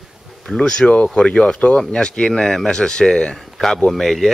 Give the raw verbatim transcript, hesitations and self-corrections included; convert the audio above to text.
Πλούσιο χωριό αυτό, μιας και είναι μέσα σε κάμπο με ελιές.